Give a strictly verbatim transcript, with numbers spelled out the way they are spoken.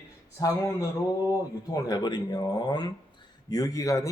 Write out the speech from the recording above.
상온으로 유통을 해버리면 유효기간이.